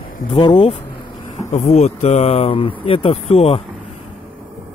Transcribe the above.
Дворов. Вот, это все.